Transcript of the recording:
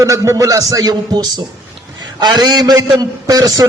Nagmumula sa iyong puso. Arima iton personal.